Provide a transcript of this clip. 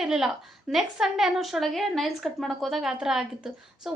ಇರಲಿಲ್ಲ. Next Sunday ಅನ್ನೋಷ್ಟರೊಳಗೆ nails cut ಮಾಡೋಕೆ ಹೋದಾಗ ಆ ಥರ ಆಗಿತ್ತು. ಸೊ.